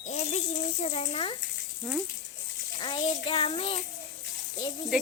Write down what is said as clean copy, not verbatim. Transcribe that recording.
এদিকে নিচে দেয় না। হুম। আর এটা আমি এদিকে।